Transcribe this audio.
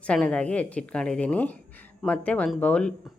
ಸಣ್ಣದಾಗಿ ಹೆಚ್ಚಿಟ್ಕೊಂಡಿದ್ದೀನಿ. ಮತ್ತು ಒಂದು ಬೌಲ್.